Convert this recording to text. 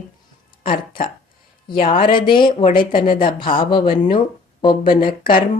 ಅರ್ಥ: ಯಾರದೇ ಒಡೆತನದ ಭಾವವನ್ನು ಒಬ್ಬನ ಕರ್ಮ.